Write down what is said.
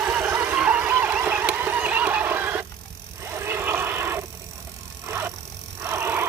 (no speech)